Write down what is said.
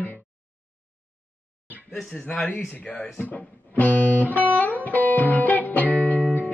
This is not easy, guys.